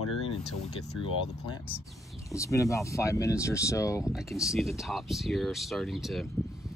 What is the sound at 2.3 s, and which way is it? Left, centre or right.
Speech, centre.